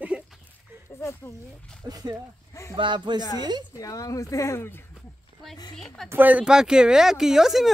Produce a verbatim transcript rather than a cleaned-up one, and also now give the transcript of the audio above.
Esa es tu miel. Va, pues sí. Ya van ustedes. Pues sí, pa' Pues para que vea que yo sí me